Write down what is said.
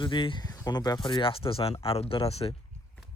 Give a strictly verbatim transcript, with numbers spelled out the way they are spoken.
যদি কোনো ব্যাপারী আসতে চান, আড়তদার আছে।